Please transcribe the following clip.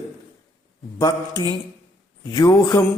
பக்தி யோகம்.